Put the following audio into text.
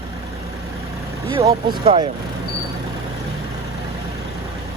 І опускаємо.